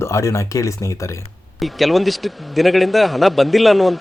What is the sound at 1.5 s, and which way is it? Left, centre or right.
A man's voice, centre.